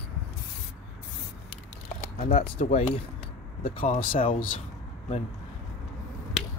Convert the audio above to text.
And that's the way the car salesman.